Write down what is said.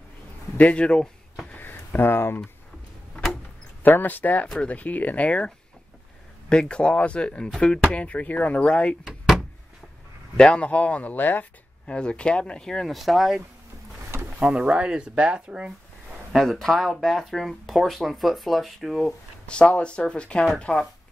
Digital thermostat for the heat and air. Big closet and food pantry here on the right. Down the hall on the left has a cabinet here in the side. On the right is the bathroom. Has a tiled bathroom, porcelain foot flush stool, solid surface countertop.